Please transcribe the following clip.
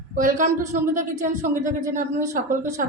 Welcome to Sangeeta kitchen. Sangeeta কিচেনে আপনাদের সকলকে স্বাগত।